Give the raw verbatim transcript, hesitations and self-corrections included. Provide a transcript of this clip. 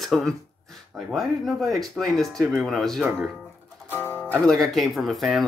Like, why didn't nobody explain this to me when I was younger? I feel like I came from a family.